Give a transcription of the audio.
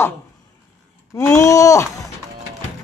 우와!